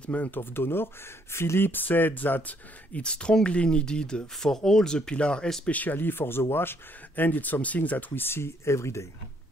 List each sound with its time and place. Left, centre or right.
0.0 s speech: left
2.9 s speech: centre
5.8 s speech: left
8.1 s speech: left